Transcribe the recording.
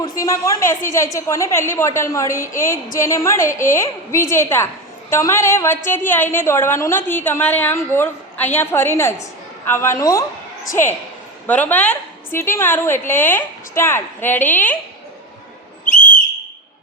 ખુરશીમાં કોણ બેસી જાય છે, કોને પહેલી બોટલ મળી, એ જેને મળે એ વિજેતા. તમારે વચ્ચેથી આવીને દોડવાનું નથી, તમારે આમ ગોળ અહીંયા ફરીને જ આવવાનું છે, બરોબર? સીટી મારું એટલે સ્ટાર્ટ. રેડી?